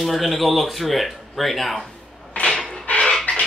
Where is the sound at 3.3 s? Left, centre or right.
Left.